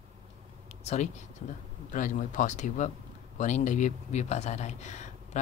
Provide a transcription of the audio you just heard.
Sorry សំដៅប្រើជាមួយ positive verb ព្រោះនេះវាបដិសេធហើយ។